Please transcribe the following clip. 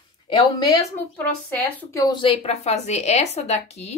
É o mesmo processo que eu usei para fazer essa daqui.